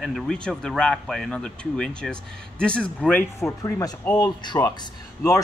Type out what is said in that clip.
and the reach of the rack by another 2 inches. This is great for pretty much all trucks, large